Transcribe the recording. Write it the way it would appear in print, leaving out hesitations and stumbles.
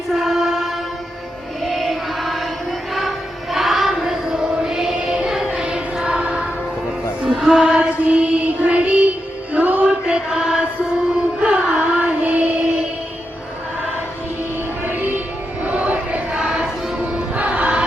सुखाची घडी लोटता सुख आहे.